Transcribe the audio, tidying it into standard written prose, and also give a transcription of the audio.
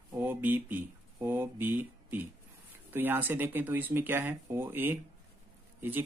OBP, OBP। तो यहां से देखें तो इसमें क्या है, OA is